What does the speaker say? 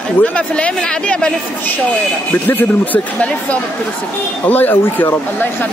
إنما في الأيام العادية بلف في الشوارع. بتلف بالموتوسيكل؟ بلف بالتروسيكل. الله يقويك يا رب. الله يخليك.